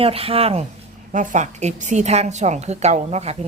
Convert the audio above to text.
นวทางมาฝาก FC ทางช่องคือเก่าเนาะค่ะพี่